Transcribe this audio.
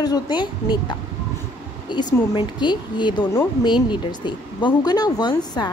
होते हैं नेता। इस मूवमेंट के ये दोनों मेन लीडर्स थे। Bahuguna once.